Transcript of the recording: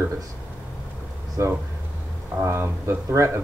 Service. So the threat of